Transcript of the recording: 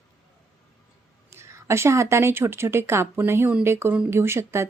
अशा हाताने छोटे छोटे कापूनही उंडे करून घेऊ शकतात.